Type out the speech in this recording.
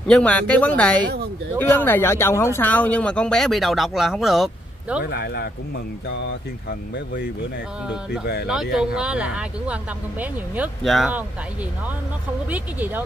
Nhưng mà cái vấn đề vợ chồng không sao, nhưng mà con bé bị đầu độc là không có được. Đúng. Với lại là cũng mừng cho thiên thần bé Vi bữa nay cũng được đi về là đi nói chung ăn học là ai cũng quan tâm con bé nhiều nhất, dạ. Đúng không? Tại vì nó không có biết cái gì đâu.